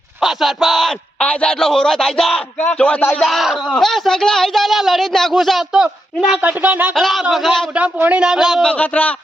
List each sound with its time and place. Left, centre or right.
0.2 s a man's voice: centre
1.2 s a man's voice: centre
2.6 s a man's voice: centre
3.2 s speech: centre
6.4 s speech: centre
6.9 s speech: centre
7.9 s speech: right
8.2 s a man's voice: centre
8.6 s a man's voice: centre